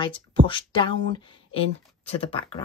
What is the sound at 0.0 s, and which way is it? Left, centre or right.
Speech, centre.